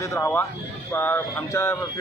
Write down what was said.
राहावा. आमच्या.